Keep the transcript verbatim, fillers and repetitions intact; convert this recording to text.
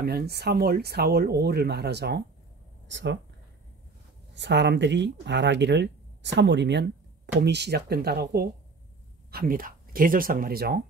하면 삼월, 사월, 오월을 말하죠. 그래서 사람들이 말하기를 삼월이면 봄이 시작된다라고 합니다. 계절상 말이죠.